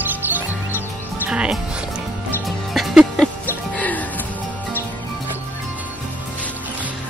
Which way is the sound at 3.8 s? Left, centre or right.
Centre.